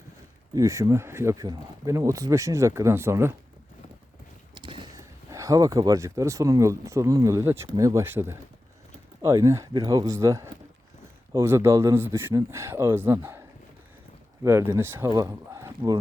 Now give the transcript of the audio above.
Yürüyüşümü yapıyorum. Benim 35. dakikadan sonra hava kabarcıkları solunum yoluyla çıkmaya başladı. Aynı bir havuza daldığınızı düşünün. Ağızdan verdiğiniz hava burun.